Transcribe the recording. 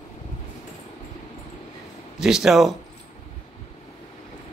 Ristav.